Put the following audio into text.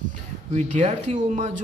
વિદ્યાર્થીઓમાં જો.